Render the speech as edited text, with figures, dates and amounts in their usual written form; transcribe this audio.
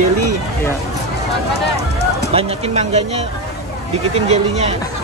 Jeli. Iya. Banyakin mangganya, dikitin jelinya.